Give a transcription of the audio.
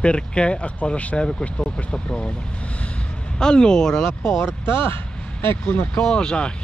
Perché, a cosa serve questa prova. Allora, la porta, ecco una cosa.